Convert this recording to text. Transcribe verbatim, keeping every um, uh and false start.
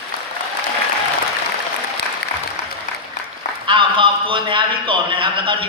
อ้าวขอบคุณนะครับพี่กบนะครับแล้วก็ทีม